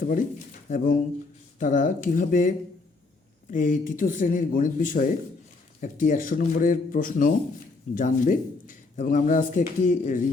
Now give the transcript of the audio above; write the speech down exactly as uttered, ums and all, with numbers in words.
পারি এবং তারা কিভাবে এই তৃতীয় শ্রেণীর গণিত বিষয়ে একটি একশো নম্বরের প্রশ্ন জানবে। এবং আমরা আজকে একটি।